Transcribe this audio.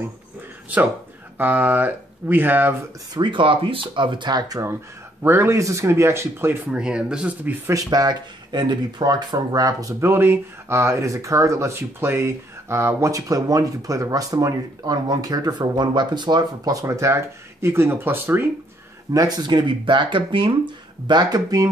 So, we have 3 copies of Attack Drone. Rarely is this going to be actually played from your hand. This is to be fished back and to be procced from Grapple's ability. It is a card that lets you play, once you play one, you can play the rest of them on one character for one weapon slot for +1 attack, equaling a +3. Next is going to be Backup Beam. Backup Beam.